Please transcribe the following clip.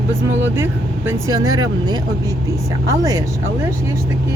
Без молодих пенсіонерів не обійтися. Але ж є ж таки.